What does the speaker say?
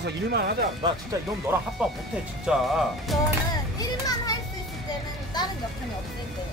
일만 하자. 나 진짜 이러면 너랑 합방 못해 진짜. 저는 일만 할 수 있을 때는 다른 역할이 없을 때.